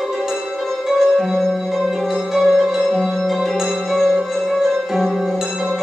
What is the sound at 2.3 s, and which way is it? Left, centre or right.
Music, centre.